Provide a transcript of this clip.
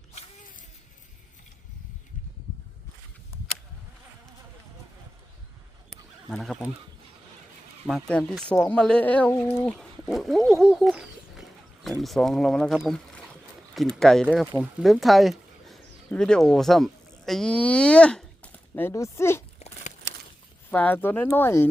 มาแล้วครับผม มาแต้มที่สองมาแล้ว โอ้โห แต้มที่สองของเรามาแล้วครับผม กินไก่ได้ครับผมลืมไทย วิดีโอซ้ำไอ้ ไหนดูสิ ปลาตัวน้อยๆ